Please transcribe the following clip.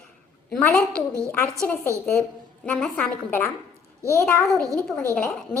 மலர் தூவி அர்ச்சனை செய்து நம்ம சாமி கும்பிடலாம். ஏதாவது ஒரு இனிப்பு வகைகளை.